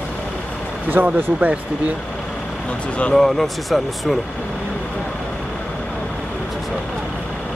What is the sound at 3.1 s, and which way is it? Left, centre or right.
Speech, centre.